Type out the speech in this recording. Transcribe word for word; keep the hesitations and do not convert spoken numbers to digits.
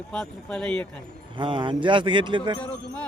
पाच रुपयाला एक आहे. हां, आणि जास्त घेतले तर?